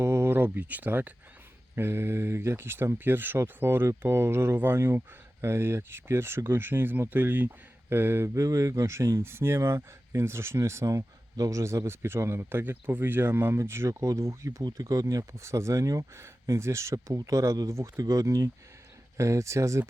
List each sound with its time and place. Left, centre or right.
0.0 s speech: right
1.7 s speech: right
8.4 s speech: right
9.2 s speech: right
10.8 s speech: right
11.9 s speech: right
19.1 s speech: right